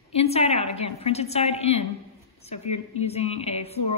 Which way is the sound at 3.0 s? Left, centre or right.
Centre.